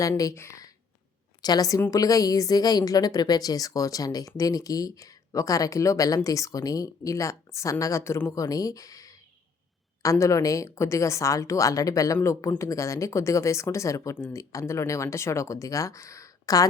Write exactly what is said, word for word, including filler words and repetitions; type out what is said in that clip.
అండి. చాలా సింపుల్గా, ఈజీగా ఇంట్లోనే ప్రిపేర్ చేసుకోవచ్చండి. దీనికి ఒక అరకిలో బెల్లం తీసుకొని ఇలా సన్నగా తురుముకొని అందులోనే కొద్దిగా సాల్టు, ఆల్రెడీ బెల్లంలో ఉప్పు ఉంటుంది కదండి, కొద్దిగా వేసుకుంటే సరిపోతుంది. అందులోనే వంట సోడా కొద్దిగా, కా.